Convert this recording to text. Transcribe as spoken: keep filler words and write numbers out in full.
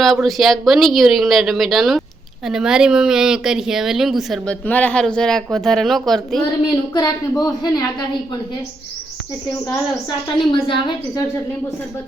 આપણું શાક બની ગયું રીંગણા ટમેટાનું અને મારી મમ્મી અહીંયા કરી છે હવે લીંબુ શરબત. મારા હારું જરાક વધારે ન કરતી. ગરમી ને ઉકળાટની બહુ છે ને આગાહી પણ છે, એટલે હું હાલ સાટાની મજા આવે તે ઝટઝટ લીંબુ શરબત.